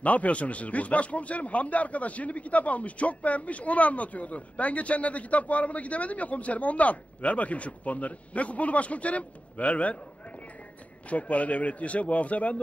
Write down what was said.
Ne yapıyorsunuz siz Hiç burada? başkomiserim, Hamdi arkadaş yeni bir kitap almış. Çok beğenmiş, onu anlatıyordu. Ben geçenlerde kitap fuarına gidemedim ya komiserim, ondan. Ver bakayım şu kuponları. Ne kuponu başkomiserim? Ver ver. Çok para devrettiyse bu hafta ben de